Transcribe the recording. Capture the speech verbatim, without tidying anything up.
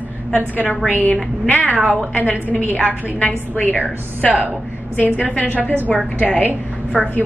That it's gonna rain now and then it's gonna be actually nice later. So Zane's gonna finish up his work day for a few